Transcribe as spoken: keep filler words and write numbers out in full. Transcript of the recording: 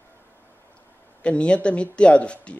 ඒක නියත මිත්‍යා දෘෂ්ටිය.